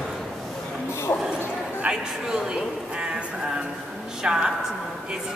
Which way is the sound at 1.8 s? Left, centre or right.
Centre.